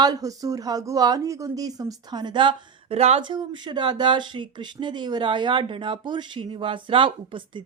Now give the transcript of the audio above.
ಹೊಸೂರ್ ಹಾಗೂ ಆನೆಗೊಂದಿ ಸಂಸ್ಥಾನದ ರಾಜವಂಶರಾದ ಶ್ರೀ ಕೃಷ್ಣದೇವರಾಯ ಡಣಾಪುರ್ ಶ್ರೀನಿವಾಸರಾವ್ ಉಪಸ್ಥಿತರಿದ್ದರು.